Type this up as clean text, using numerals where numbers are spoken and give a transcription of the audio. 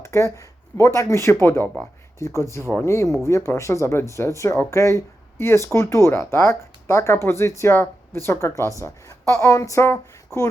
Bo tak mi się podoba. Tylko dzwonię i mówię, proszę zabrać rzeczy, okej. I jest kultura, tak? Taka pozycja, wysoka klasa. A on co?